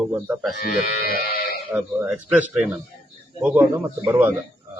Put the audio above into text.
ಹೋಗುವಂಥ passenger express ಟ್ರೈನನ್ನು ಹೋಗುವಾಗ ಮತ್ತು ಬರುವಾಗ.